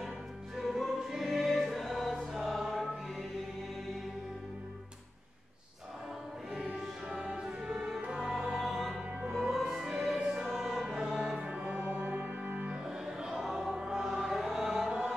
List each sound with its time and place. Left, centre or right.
0.6 s choir: centre
7.1 s music: centre
8.2 s music: centre
10.5 s choir: centre
11.1 s music: right
12.8 s music: centre